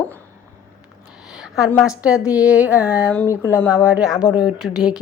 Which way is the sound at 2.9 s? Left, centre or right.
Centre.